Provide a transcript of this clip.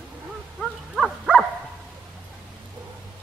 (no speech)